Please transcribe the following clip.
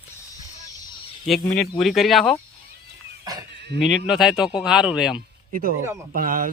એક મિનિટ પૂરી કરી નાખો. મિનિટ નો થાય તો કોક સારું રહે એમ. એ તો પણ.